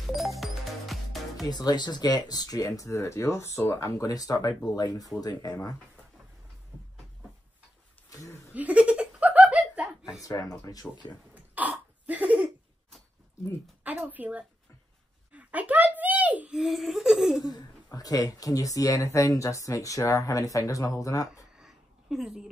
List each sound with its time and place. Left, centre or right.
0.0 s music: centre
1.5 s speech: left
6.7 s train: centre
8.1 s a sound: left
8.5 s laughter: centre
10.2 s speech: left
11.3 s cough: centre
13.8 s speech: right
15.3 s a sound: centre
16.5 s a sound: centre
17.9 s speech: left
21.5 s a sound: centre